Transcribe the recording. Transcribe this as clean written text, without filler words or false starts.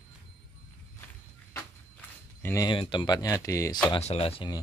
Ini tempatnya di sela-sela sini.